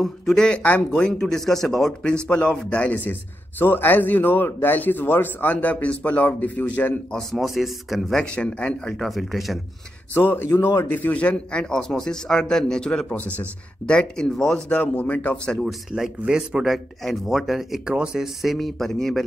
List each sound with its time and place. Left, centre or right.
0.0 s a man's voice: centre
2.8 s a man's voice: left
7.1 s speech: centre
8.2 s a man's voice: centre
8.9 s speech: centre
10.1 s speech: left
11.0 s a man's voice: left
13.1 s a man's voice: left; by 14.6 s centre
14.7 s a man's voice: left
15.9 s speech: centre